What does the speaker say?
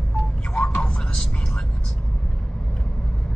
You are over the speed limit.